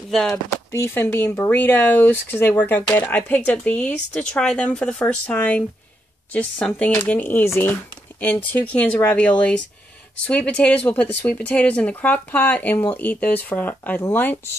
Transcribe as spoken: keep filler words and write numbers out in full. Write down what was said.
The beef and bean burritos, because they work out good. I picked up these to try them for the first time. Just something, again, easy. And two cans of raviolis. Sweet potatoes, we'll put the sweet potatoes in the crock pot and we'll eat those for a lunch.